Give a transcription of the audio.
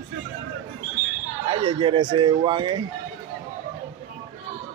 Ay, quiere ese Juan, eh.